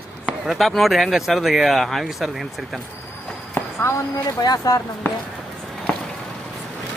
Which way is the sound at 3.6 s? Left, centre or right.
Left.